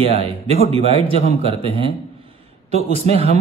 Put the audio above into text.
देखो डिवाइड जब हम करते हैं तो उसमें हम